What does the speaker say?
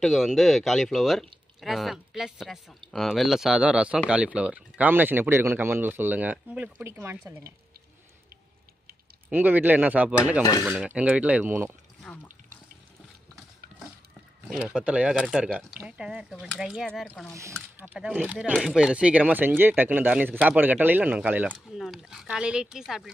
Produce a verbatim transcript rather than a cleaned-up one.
வந்து காலிஃப்ளவர் ரசம் ப்ளஸ் ரசம், வெள்ளை சாதம், ரசம், காலிஃப்ளவர் காம்பினேஷன் எப்படி இருக்குன்னு கமெண்ட்டில் சொல்லுங்கள். உங்களுக்கு பிடிக்குமான்னு சொல்லுங்கள். உங்கள் வீட்டில் என்ன சாப்பாடுன்னு கமெண்ட் பண்ணுங்கள். எங்கள் வீட்டில் இது மூணும். ஆமாம். இல்லை பத்தலையா? கரெக்டாக இருக்கா? கரெக்டாக தான் இருக்கு. ட்ரையாக தான் இருக்கணும், அப்போ தான் உதிரும். இப்போ இதை சீக்கிரமாக செஞ்சு டக்குன்னு தர்ணீஸ்க்கு சாப்பாடு கட்டலை இல்லை இன்னும் காலையில்? இன்னும் இல்லை. காலையில் இட்லி சாப்பிட்டு.